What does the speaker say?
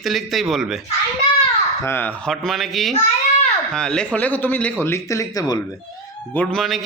লিখতেই বলবে। হ্যাঁ, হট মানে কি? হ্যাঁ, লেখো লেখো, তুমি লেখো, লিখতে লিখতে বলবে। গুড মানে কি?